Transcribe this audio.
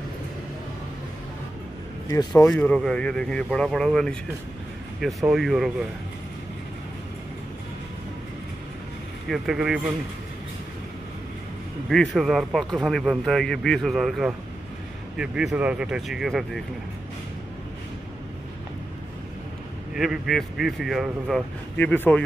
ये 100 यूरो का है। ये देखें, ये बड़ा पड़ा हुआ है नीचे, ये 100 यूरो का है। ये तकरीबन 20,000 पाकिस्तानी बनता है। ये 20,000 का, ये 20,000 का अटैची केस है, देख लें। ये भी 20,000, ये भी 100।